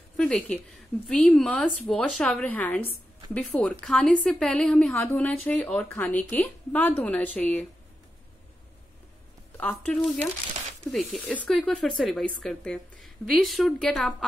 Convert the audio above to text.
फिर देखिए, we must wash our hands before, खाने से पहले हमें हाथ धोना चाहिए और खाने के बाद धोना चाहिए, तो आफ्टर हो गया। तो देखिए इसको एक बार फिर से रिवाइज करते हैं। We should get up.